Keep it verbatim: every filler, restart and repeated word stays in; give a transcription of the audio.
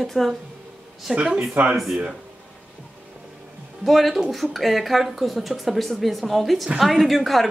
Kettle. Şaka mısınız? Sırf ithal diye. Bu arada Ufuk e, kargo konusunda çok sabırsız bir insan olduğu için aynı gün kargo.